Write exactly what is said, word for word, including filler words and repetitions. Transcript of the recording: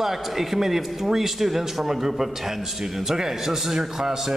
Select a committee of three students from a group of ten students. Okay, so this is your classic.